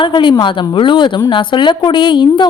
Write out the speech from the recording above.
மார்கழி மாதம் முழுவதும் நான் சொல்லக்கூடிய இந்த